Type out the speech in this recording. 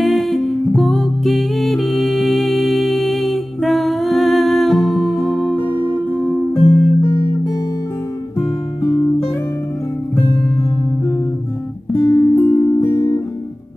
꽃길이라오.